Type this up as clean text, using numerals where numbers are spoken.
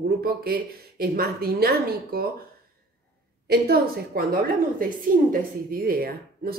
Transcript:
Grupo que es más dinámico. Entonces, cuando hablamos de síntesis de ideas, nosotros